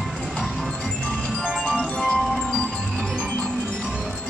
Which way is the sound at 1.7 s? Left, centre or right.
Left.